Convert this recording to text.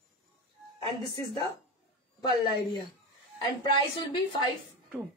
And this is the palla area and price will be 5 2.